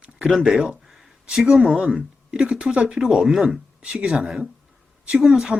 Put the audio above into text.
그런데요, 지금은 이렇게 투자할 필요가 없는 시기잖아요. 지금은 사면